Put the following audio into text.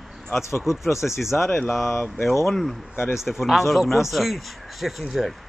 Ați făcut vreo sesizare la E.ON, care este furnizorul Am făcut dumneavoastră? 5 sesizări.